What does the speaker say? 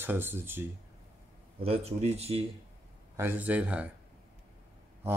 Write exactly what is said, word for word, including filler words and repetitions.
测试机，我的主力机还是这一台。